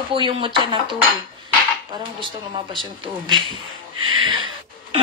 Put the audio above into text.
Po yung mutya ng tubig. Parang gusto lumabas yung tubig.